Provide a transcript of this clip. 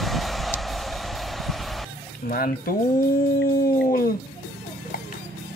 Mantul.